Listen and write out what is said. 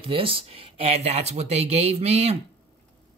This, and that's what they gave me.